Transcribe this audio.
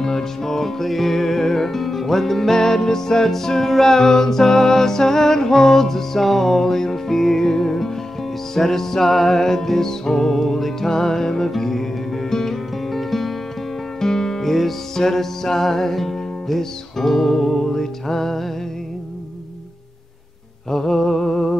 Much more clear when the madness that surrounds us and holds us all in fear is set aside this holy time of year. Is set aside this holy time of